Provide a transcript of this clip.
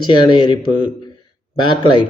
தொடர்ச்சியான எரிப்பு, பேக்லைட்.